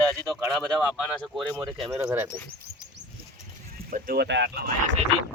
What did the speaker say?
હજી તો ઘણા બધા વાપવાના છે. કોરે મોરે કેમેરા ખરા છે, બધું બતાવે. આટલા વાયા છે હજી.